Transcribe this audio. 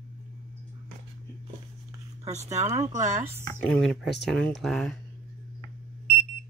Press down on glass. I'm going to press down on glass.